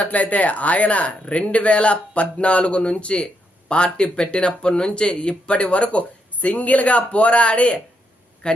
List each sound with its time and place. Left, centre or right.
0.0 s a man's voice: left